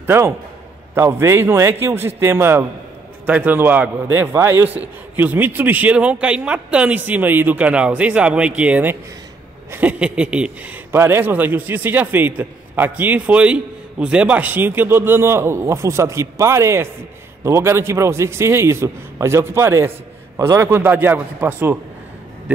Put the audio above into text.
Então, talvez não é que o sistema tá entrando água, né? Vai, que os Mitsubisheiros vão cair matando em cima aí do canal. Vocês sabem como é que é, né? Parece, mas a justiça seja feita. Aqui foi o Zé Baixinho que andou dando uma fuçada aqui. Parece. Não vou garantir pra vocês que seja isso, mas é o que parece. Mas olha a quantidade de água que passou.